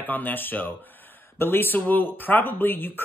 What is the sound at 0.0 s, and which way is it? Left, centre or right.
Speech, left.